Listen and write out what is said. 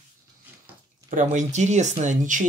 Прямо интересная ничья.